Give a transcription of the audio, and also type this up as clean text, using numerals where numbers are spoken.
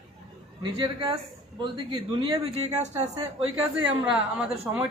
নিজের কাজ বলতে কি, দুনিয়াবি যে কাজটা আছে ওই কাজেই আমরা আমাদের সময়।